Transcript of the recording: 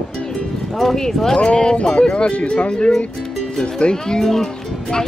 Oh, he's loving it. Oh my gosh, he's hungry. He says thank you.